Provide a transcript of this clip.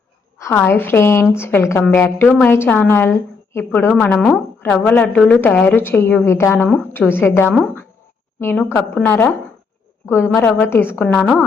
Hi friends, welcome back to my channel. ఇప్పుడు మనము రవ్వ లడ్డూలు తయారు చేయు విధానము చూసేద్దాము. నేను కప్పున్నర గోధుమ రవ్వ తీసుకున్నాను.